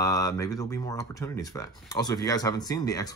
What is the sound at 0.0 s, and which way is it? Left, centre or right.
Speech, centre.